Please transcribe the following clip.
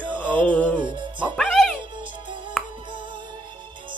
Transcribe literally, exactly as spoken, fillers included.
Oh, my baby.